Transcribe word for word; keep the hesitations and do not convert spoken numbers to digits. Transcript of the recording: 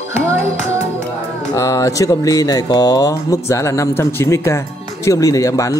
À, chiếc âm ly này có mức giá là năm trăm chín mươi k. Chiếc âm ly này em bán.